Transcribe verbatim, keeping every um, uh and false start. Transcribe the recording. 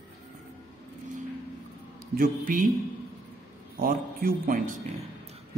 जो P और Q points पे है।